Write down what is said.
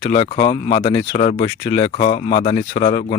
লেখ, মাদানী সূরার বৈশিষ্ট্য লেখ, মাদানী সূরার।